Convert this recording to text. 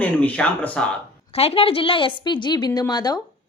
నేను మీ శ్యామ్ ప్రసాద్. కాకినాడ జిల్లా SP G Bindu Madhav.